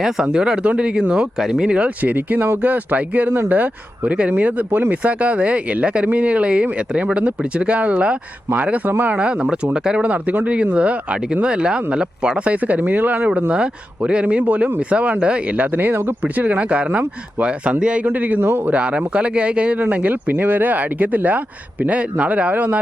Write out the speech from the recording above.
സന്ധ്യയോട് അടുത്തുകൊണ്ടിരിക്കുന്നു. കരിമീനുകൾ ശരിക്കും നമുക്ക് സ്ട്രൈക്ക് തരുന്നുണ്ട്. ഒരു കരിമീനെ പോലും മിസ്സാക്കാതെ എല്ലാ കരിമീനുകളെയും എത്രയും പെട്ടെന്ന് പിടിച്ചെടുക്കാനുള്ള മാരക ശ്രമമാണ് നമ്മുടെ ചൂണ്ടക്കാരിവിടെ നടത്തിക്കൊണ്ടിരിക്കുന്നത്. അടിക്കുന്നതെല്ലാം നല്ല പട സൈസ് കരിമീനുകളാണ് ഇവിടുന്ന്. ഒരു കരിമീൻ പോലും മിസ്സാവാണ്ട് എല്ലാത്തിനെയും നമുക്ക് പിടിച്ചെടുക്കണം. കാരണം സന്ധ്യ ആയിക്കൊണ്ടിരിക്കുന്നു. ഒരു 6:45 ആയി കഴിഞ്ഞിട്ടുണ്ടെങ്കിൽ പിന്നെ ഇവർ അടിക്കത്തില്ല. പിന്നെ നാളെ രാവിലെ വന്നാൽ.